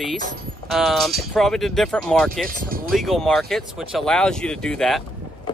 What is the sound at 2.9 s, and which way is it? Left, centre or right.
Speech, centre.